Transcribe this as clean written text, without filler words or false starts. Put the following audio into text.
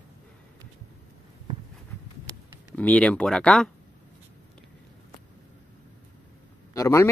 Miren por acá. Normalmente.